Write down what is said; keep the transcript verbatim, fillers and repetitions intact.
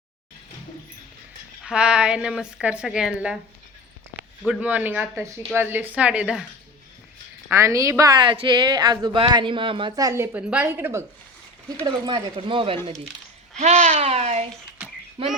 हाय, नमस्कार सगळ्यांना, good morning. आता शिक वाजले साडे दहा आणि बाळाचे आजोबा आणि मामा चालले. पण बाळ इकडे बघ, इकडे बघ माझ्याकडे मोबाईलमध्ये. हाय म्हण.